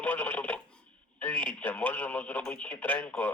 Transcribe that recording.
Можемо, дивіться, можемо зробити хитренько.